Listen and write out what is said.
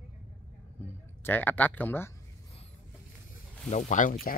Trái ách ách không đó. Đâu phải mà trái.